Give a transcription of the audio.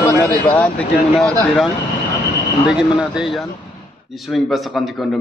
Re·baa, indakemina ripengrang, indakeminade ian. Nisoenggipa sakantikon.